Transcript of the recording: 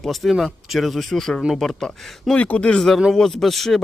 Пластина через усю ширину борта. Ну і куди ж зерновоз без шиба?